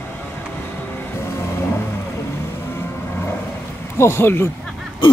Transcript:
โอ้โหหลุด